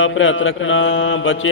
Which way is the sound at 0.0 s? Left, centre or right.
Left.